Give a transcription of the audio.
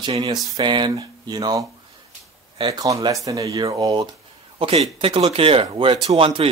Genius fan, you know, aircon less than a year old. Okay, take a look here. We're at 213.